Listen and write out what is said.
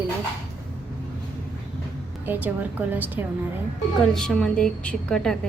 याच्यावर कलश ठेवणार आहे. कलशामध्ये एक शिक्का टाकायचा.